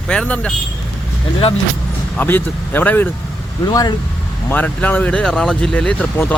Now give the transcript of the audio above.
പേരെന്താ? എന്റെ അഭിജിത്ത്. അഭിജിത്ത്. എവിടെ വീട്? വീട് മരട്. മരട്ടിലാണ് വീട്. എറണാകുളം ജില്ലയിൽ തൃപ്പൂണിത്തുറ.